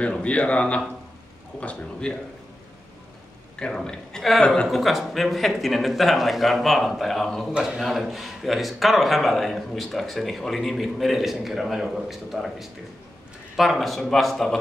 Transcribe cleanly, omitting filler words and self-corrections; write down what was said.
Meillä on vieraana, kukas meillä on vieraana? Kerro meille. Kukas, hetkinen nyt tähän aikaan maanantai-aamulla, kukas minä olen? Ja siis Karo Hämäläinen muistaakseni oli nimi, kun edellisen kerran ajokortista tarkistin. Parnasson vastaava.